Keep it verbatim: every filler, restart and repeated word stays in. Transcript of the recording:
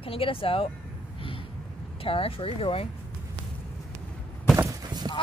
Can you get us out? Terrence, what are you doing?